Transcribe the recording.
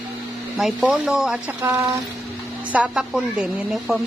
May polo at saka sa tapon din, uniform.